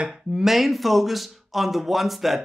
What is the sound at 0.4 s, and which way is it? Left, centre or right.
Speech, centre.